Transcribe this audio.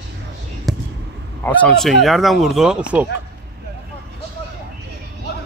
Hasan Hüseyin yerden vurdu. Ufuk.